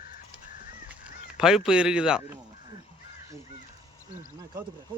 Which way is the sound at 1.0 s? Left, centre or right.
Centre.